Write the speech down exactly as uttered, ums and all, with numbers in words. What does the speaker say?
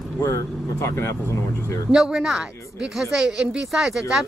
We're, we're talking apples and oranges here. No, we're not. You- because they, and besides, at that